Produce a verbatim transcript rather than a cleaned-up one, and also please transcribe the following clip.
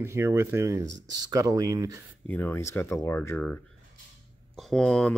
Here with him, he's scuttling, you know, he's got the larger claw on